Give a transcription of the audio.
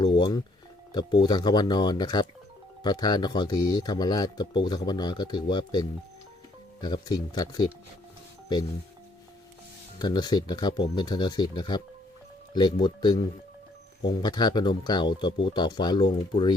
หลวงตะปูสังฆวานรนะครับ พระธาตุนครศรีธรรมราชตะปูสังฆวานรก็ถือว่าเป็น นะครับสิ่งศักดิ์สิทธิ์ เป็นธนสิทธิ์นะครับ ผมเป็นธนสิทธิ์นะครับ เหล็กหมุดตึง องค์พระธาตุพนมเก่าตะปูตอกฝาโลงหลวงปู่รี